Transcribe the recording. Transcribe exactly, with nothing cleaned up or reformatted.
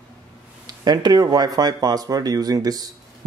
Enter your Wi-Fi password using this.